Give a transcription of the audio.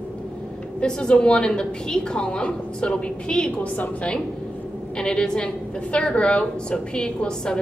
This is a 1 in the P column, so it'll be P equals something, and it is in the third row, so P equals 7.